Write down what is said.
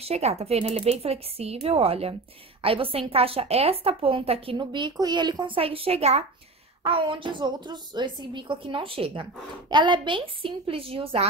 Chegar, tá vendo? Ele é bem flexível, olha. Aí você encaixa esta ponta aqui no bico e ele consegue chegar aonde os outros, esse bico aqui não chega. Ela é bem simples de usar.